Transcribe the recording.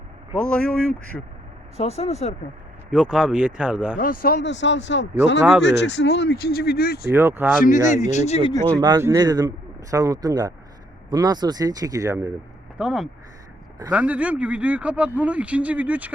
Vallahi oyun kuşu. Salsana Serkan. Yok abi, yeter daha. Lan sal da sal sal. Sana Yok abi. video çıksın oğlum, ikinci videoyu Yok abi ya. Şimdi değil, ikinci gerek yok. Oğlum video çek, ikinci. ben ne dedim sen unuttun galiba. Bundan sonra seni çekeceğim dedim. Tamam. Ben de diyorum ki videoyu kapat, bunu ikinci video çıkar.